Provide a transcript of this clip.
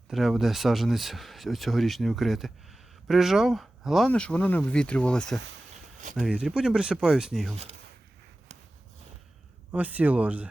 Треба буде саджанець цьогорічний укрити. Прижав, головне, щоб воно не обвітрювалося на вітрі. Потім присипаю снігом. Ось ці лози.